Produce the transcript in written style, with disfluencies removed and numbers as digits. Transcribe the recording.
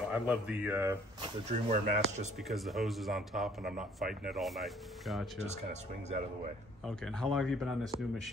I love the Dreamware mask just because the hose is on top and I'm not fighting it all night. Gotcha. It just kind of swings out of the way. Okay, and how long have you been on this new machine?